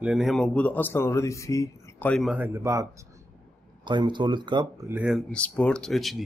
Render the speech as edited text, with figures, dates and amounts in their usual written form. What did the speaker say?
لأن هي موجودة أصلا already في القائمة اللي بعد قائمة World Cup اللي هي ال Sport HD.